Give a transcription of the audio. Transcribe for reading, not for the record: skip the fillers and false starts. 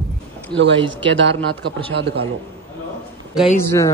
लो guys, Kedarnath का प्रसाद खा लो। Guys.